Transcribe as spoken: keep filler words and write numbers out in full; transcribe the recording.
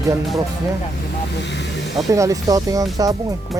John Ross niya. Ate, nalis to ating ang sabong eh. May